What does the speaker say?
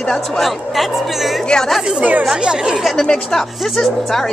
That's why. No, that's blue. Yeah, that's blue. Yeah, I keep getting them mixed up. This is, sorry.